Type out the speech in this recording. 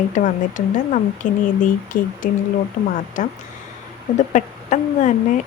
ആയിട്ട് വന്നിട്ടുണ്ട്. നമുക്കിനി ഇത് ഈ കേക്ക് ടിന്നിലോട്ട് മാറ്റാം. ഇത് പെട്ടെന്ന് തന്നെ